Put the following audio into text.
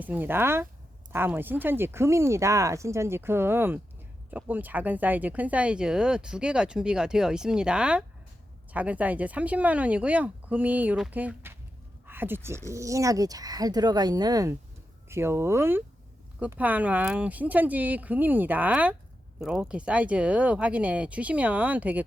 있습니다. 다음은 신천지 금입니다. 신천지 금 조금 작은 사이즈, 큰 사이즈 두 개가 준비가 되어 있습니다. 작은 사이즈 30만원이고요. 금이 이렇게 아주 진하게 잘 들어가 있는 귀여움 끝판왕 신천지 금입니다. 이렇게 사이즈 확인해 주시면 되겠고요.